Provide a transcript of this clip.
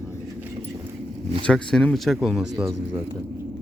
Bıçak senin bıçak olması lazım zaten.